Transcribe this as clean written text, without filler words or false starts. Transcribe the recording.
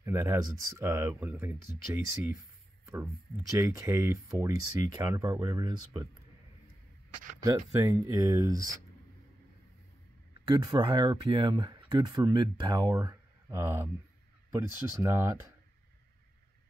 And that has its, I think it's JC or JK40C counterpart, whatever it is. But that thing is good for high RPM, good for mid power, but it's just not